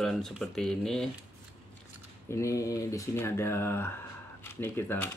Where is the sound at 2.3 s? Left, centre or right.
Centre.